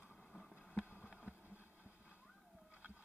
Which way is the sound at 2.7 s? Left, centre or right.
Right.